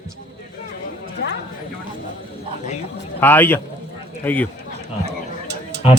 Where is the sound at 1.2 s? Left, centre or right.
Left.